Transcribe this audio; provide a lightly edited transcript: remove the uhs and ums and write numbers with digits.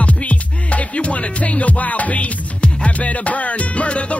Peace. If you wanna tame the wild beast, I better burn, murder the